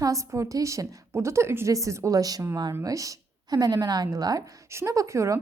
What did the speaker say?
Transportation. Burada da ücretsiz ulaşım varmış. Hemen hemen aynılar. Şuna bakıyorum.